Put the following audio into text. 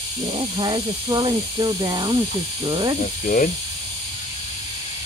Yeah, it has. The swelling's still down, which is good. That's good.